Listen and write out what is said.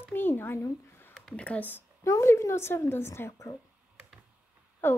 Mean, I know, because normally Windows 7 doesn't have Chrome. Oh,